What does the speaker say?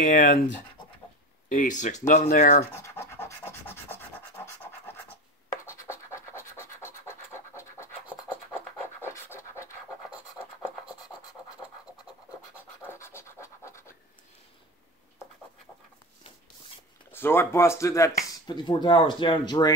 And 86, nothing there. So I busted. That's $54 down the drain.